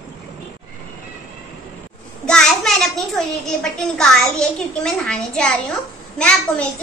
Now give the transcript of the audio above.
Guys मैंने अपनी छोटी टिकली पट्टी निकाल दी है क्योंकि मैं नहाने जा रही हूँ। मैं आपको मिलती